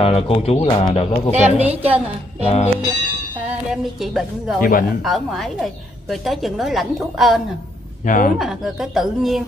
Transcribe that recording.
Là cô chú là đợt đó cô đem đi hết trơn à, đem đi trị bệnh rồi, trị bệnh. Ở ngoài rồi tới chừng nó lãnh thuốc ơn à, uống à, rồi cái tự nhiên.